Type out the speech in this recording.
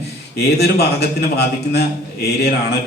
ഏതൊരു ഭാഗത്തിനെ ബാധിക്കുന്ന ഏരിയയിലാണോ.